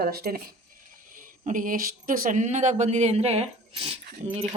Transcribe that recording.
ಅಷ್ಟೇ. ನೋಡಿ, ಎಷ್ಟು ಸಣ್ಣದಾಗಿ ಬಂದಿದೆ ಅಂದರೆ ನೀರು.